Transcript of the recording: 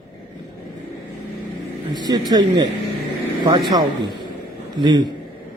ရှစ်ထိပ်နဲ့ဘာ6ဒီ4။